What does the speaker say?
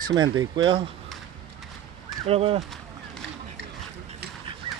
엑스맨도 있고요. 여러분.